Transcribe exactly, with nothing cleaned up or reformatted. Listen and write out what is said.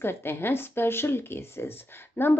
करते हैं special cases. Number.